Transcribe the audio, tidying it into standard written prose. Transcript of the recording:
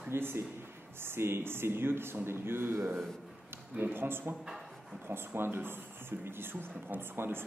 Ces lieux qui sont des lieux où on prend soin. On prend soin de celui qui souffre, on prend soin de celui